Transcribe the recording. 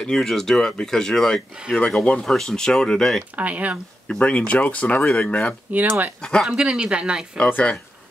You just do it because you're like a one-person show today. I am. You're bringing jokes and everything, man. You know what? I'm gonna need that knife. Okay.